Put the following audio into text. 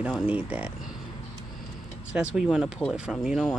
Don't need that. So that's where you want to pull it from. You don't